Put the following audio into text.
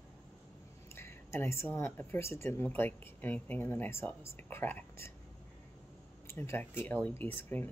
And I saw, at first it didn't look like anything, and then I saw it was like cracked. In fact, the LED screen